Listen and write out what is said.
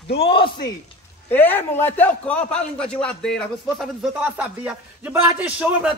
Dulce! Ei, mulher, teu copo, a língua de ladeira. Se fosse a vida dos outros, ela sabia. Debaixo de chuva, mulher.